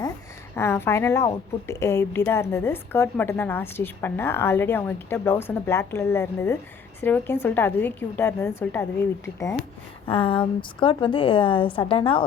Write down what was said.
ஃபைனலாக அவுட்புட் இப்படி தான் இருந்தது. ஸ்கர்ட் மட்டும்தான் நான் ஸ்டிச் பண்ணேன். ஆல்ரெடி அவங்கக்கிட்ட ப்ளவுஸ் வந்து பிளாக் கலரில் இருந்தது. சரி ஓகேன்னு சொல்லிட்டு அதுவே க்யூட்டாக இருந்ததுன்னு சொல்லிட்டு அதுவே விட்டுட்டேன். ஸ்கர்ட் வந்து சடனாக.